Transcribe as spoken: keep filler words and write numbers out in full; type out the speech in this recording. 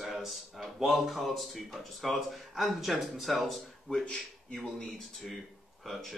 As uh, wild cards to purchase cards, and the gems themselves, which you will need to purchase.